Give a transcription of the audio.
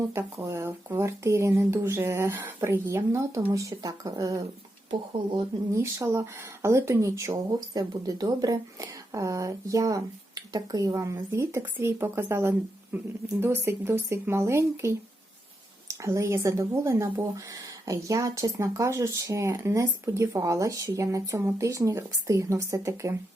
Так, в квартирі не дуже приємно, тому що так похолоднішало, але то нічого, все буде добре. Я такий вам звітик свій показала, досить-досить маленький, але я задоволена, бо я, чесно кажучи, не сподівалася, що я на цьому тижні встигну все-таки.